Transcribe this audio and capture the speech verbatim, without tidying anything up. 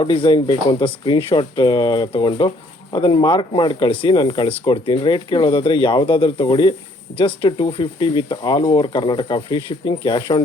Design ಬೇಕು ಅಂತ screenshot ತೊಗೊಂಡು ಅದನ್ನು ಮಾರ್ಕ್ ಮಾಡಿ ಕಳಿಸಿ ನಾನು ಕಳಿಸ್ಕೊಡ್ತೀನಿ ರೇಟ್ ಕೇಳೋದಾದರೆ ಯಾವುದಾದ್ರೂ ತೊಗೊಳ್ಳಿ just two fifty with all over Karnataka free shipping cash on.